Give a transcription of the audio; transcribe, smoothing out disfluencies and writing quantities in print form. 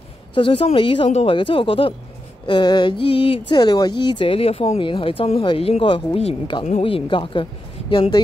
就算心理醫生都係嘅，即係我覺得即係你話醫者呢一方面係真係應該係好嚴謹、好嚴格嘅。人哋。